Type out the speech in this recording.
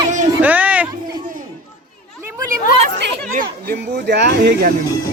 ए. लिंबू, लिंबू असते. लिंबू द्या, हे घ्या लिंबू.